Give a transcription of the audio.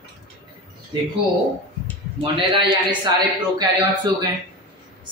देखो मोनेरा यानी सारे प्रोकैरियोट्स हो गए।